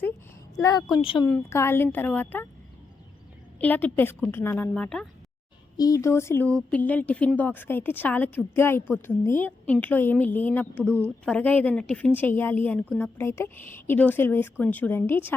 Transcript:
ఇలా కొంచెం కాలిన తర్వాత ఇలా తిప్పేసుకుంటున్నాను అనమాట. ఈ దోశలు పిల్లల టిఫిన్ బాక్స్కి అయితే చాలా క్విక్గా అయిపోతుంది. ఇంట్లో ఏమీ లేనప్పుడు త్వరగా ఏదైనా టిఫిన్ చేయాలి అనుకున్నప్పుడు అయితే ఈ దోశలు వేసుకొని చూడండి.